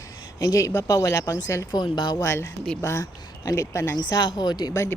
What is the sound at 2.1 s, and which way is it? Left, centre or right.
Speech, left.